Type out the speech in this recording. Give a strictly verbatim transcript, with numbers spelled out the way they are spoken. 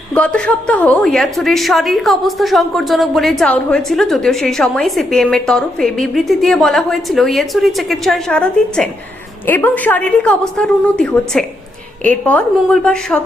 গত সপ্তাহ ইয়েচুরির শারীরিক অবস্থা সংকটজনক বলে চাউর হয়েছিল, যদিও সেই সময়ে সিপিএম এর তরফে বিবৃতি দিয়ে বলা হয়েছিল ইয়েচুরি চিকিৎসায় সাড়া দিচ্ছেন এবং শারীরিক অবস্থার উন্নতি হচ্ছে। এরপর মঙ্গলবার সকাল।